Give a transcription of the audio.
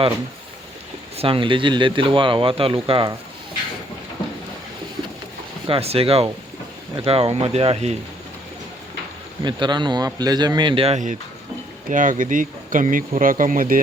Form Sangli जिल्ह्यातील वाळवा तालुका कासेगाव या गावामध्ये आहे. मित्रांनो, आपल्या ज्या मेंढ्या आहेत त्या अगदी कमी खुराकामध्ये.